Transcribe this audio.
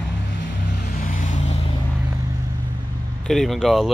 Could even go a